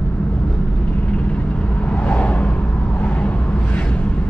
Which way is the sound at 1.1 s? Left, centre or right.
Left.